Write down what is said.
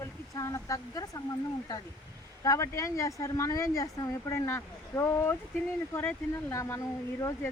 చాలా దగ్గర సంబంధం ఉంటుంది. కాబట్టి ఏం చేస్తారు, మనం ఏం చేస్తాం, ఎప్పుడైనా రోజు తిని కూరే తినాలా మనం ఈరోజు.